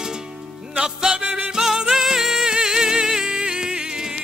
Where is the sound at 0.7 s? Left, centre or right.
Centre.